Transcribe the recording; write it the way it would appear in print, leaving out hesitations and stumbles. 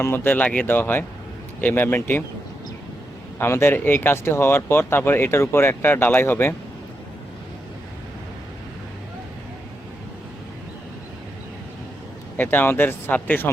মধ্যে লাগিয়ে দেওয়া হয় এই মেমব্রেনটি। আমাদের এই কাজটি হওয়ার পর তারপর এটার উপর একটা ডালাই হবে। এতে আমাদের ছাদটি।